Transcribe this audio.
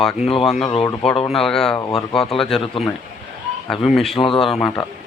వాకింగ్లో భాగంగా రోడ్డు పొడవునా ఇలాగా వరి కోతలు జరుగుతున్నాయి. అవి మిషన్ల ద్వారా అన్నమాట.